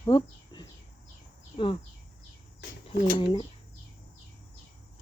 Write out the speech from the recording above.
ฮึบ อ๋อ ทำไงนะ